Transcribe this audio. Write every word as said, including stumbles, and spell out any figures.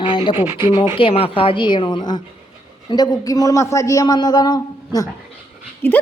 ആ, എന്റെ കുക്കി മോക്കേ മസാജ് ചെയ്യണമെന്ന്. ആ, എന്റെ കുക്കി മോൾ മസാജ് ചെയ്യാൻ വന്നതാണോ? ആ, ഇത്.